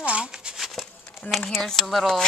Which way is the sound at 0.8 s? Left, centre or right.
Centre.